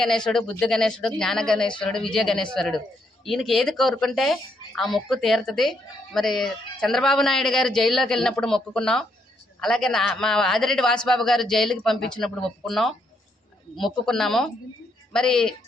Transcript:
గణేశుడు, బుద్ధ గణేశుడు, జ్ఞాన గణేశ్వరుడు, విజయ గణేశ్వరుడు. ఈయనకి ఏది కోరుకుంటే ఆ మొక్కు తీరుతుంది. మరి చంద్రబాబు నాయుడు గారు జైల్లోకి వెళ్ళినప్పుడు మొక్కుకున్నాం. అలాగే మా ఆదిరెడ్డి వాసుబాబు గారు జైలుకి పంపించినప్పుడు మొక్కుకున్నాము. మరి.